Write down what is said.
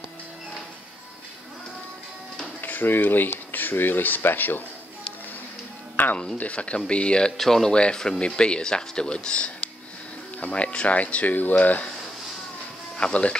Truly, truly special. And if I can be torn away from my beers afterwards, I might try to have a little.